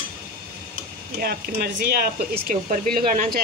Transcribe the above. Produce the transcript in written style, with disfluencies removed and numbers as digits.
ये आपकी मर्ज़ी है, आप इसके ऊपर भी लगाना चाहें।